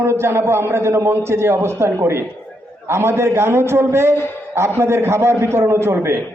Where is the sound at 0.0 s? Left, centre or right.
Right.